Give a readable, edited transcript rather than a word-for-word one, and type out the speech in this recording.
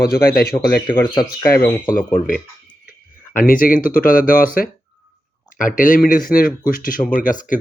যোগায়, তাই সকলে একটা করে সাবস্ক্রাইব এবং ফলো করবে। আর নিচে কিন্তু টোটাল দেওয়া আছে। আর টেলিমেডিসিনের গোষ্ঠী সম্পর্কে আজকে।